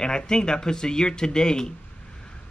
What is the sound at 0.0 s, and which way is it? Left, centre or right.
Speech, centre.